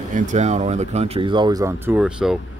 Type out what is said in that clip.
in town or in the country. He's always on tour, so.